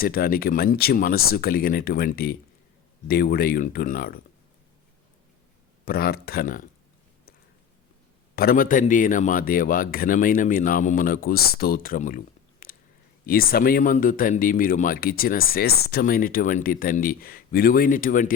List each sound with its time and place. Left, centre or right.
0.0 s speech: left
5.8 s speech: left
8.4 s speech: left